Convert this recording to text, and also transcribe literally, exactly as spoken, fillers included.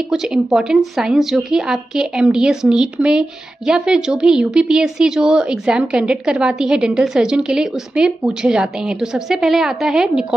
कुछ important science जो कि आपके M D S NEET में या फिर जो भी U P P S C जो एग्ज़ाम कंडक्ट करवाती है डेंटल सर्जन के लिए, उसमें पूछे जाते हैं। तो सबसे पहले आता है।